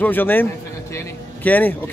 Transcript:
What was your name? Kenny. Kenny, okay.